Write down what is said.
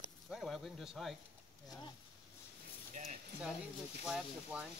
So anyway, we can just hike and So these are slabs of limestone.